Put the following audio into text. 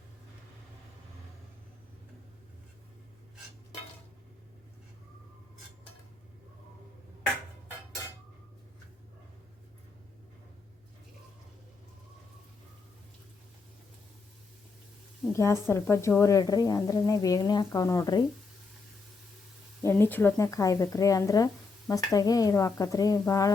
Gas ಸ್ವಲ್ಪ ಜೋರು ಇಡ್ರಿ, ಅಂದ್ರೆ ಬೇಗನೆ ಹಾಕಾವ ನೋಡ್ರಿ. ಎಣ್ಣೆ ಚಲೋತ್ನಾಗ ಕಾಯ್ಬೇಕ್ರಿ, ಅಂದ್ರೆ ಮಸ್ತಾಗೆ ಇದು ಆಕತ್ರಿ ಭಾಳ.